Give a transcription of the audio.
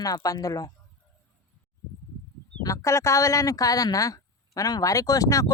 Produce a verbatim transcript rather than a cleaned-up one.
పందులు. మక్కలు కావాలని కాదన్నా, మనం వరి కోసినా.